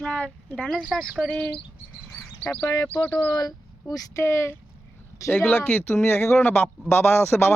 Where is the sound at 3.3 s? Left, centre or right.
Left.